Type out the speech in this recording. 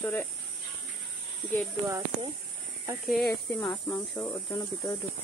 ভিতরে গেট দেওয়া আছে। আর খেয়ে এসছি মাছ মাংস, ওর জন্য ভিতরে ঢুকতে।